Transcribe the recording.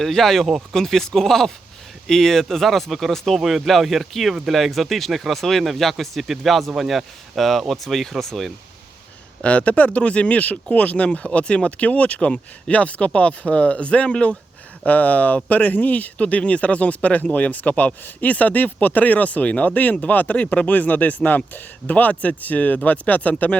Я його конфіскував і зараз використовую для огірків, для екзотичних рослин в якості підв'язування от своїх рослин. Тепер, друзі, між кожним оцим от кілочком я вскопав землю, перегній туди вниз разом з перегноєм скопав і садив по три рослини. Один, два, три, приблизно десь на 20-25 см.